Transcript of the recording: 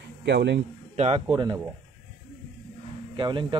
ক্যাবলিংটা করে নেব। ক্যাবলিংটা।